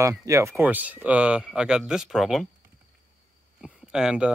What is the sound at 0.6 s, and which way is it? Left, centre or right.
Speech, right.